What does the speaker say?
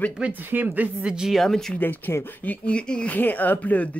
But Tim, this is a Geometry Dash channel. You can't upload this.